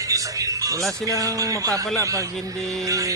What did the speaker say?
Wala silang mapapala pag hindi.